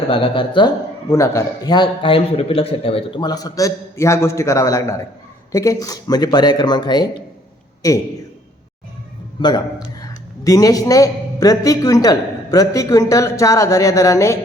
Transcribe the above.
भागाकारचं गुणाकार. ह्या कायमस्वरूपी लक्षात ठेवायचं. तुम्हाला सतत ह्या गोष्टी कराव्या लागणार आहे. ठीक आहे. म्हणजे पर्याय क्रमांक आहे ए. बघा, दिनेशने प्रति क्विंटल 4000 या दराने.